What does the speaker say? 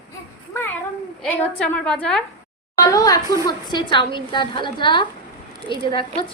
এই হচ্ছে আমার বাজার। চলো এখন হচ্ছে চাউমিনটা ঢালা যাক। এই যে দেখো।